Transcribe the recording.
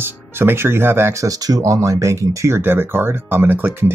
So make sure you have access to online banking to your debit card. I'm going to click continue.